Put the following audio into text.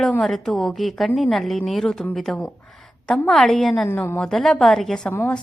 ಮರೆತು ಹೋಗಿ ಕಣ್ಣಿನಲ್ಲಿ ನೀರು ತುಂಬಿದವು. ತಮ್ಮ ಅಳಿಯನನ್ನು ಮೊದಲ ಬಾರಿಗೆ ಸಮವಸ್ತ್ರ.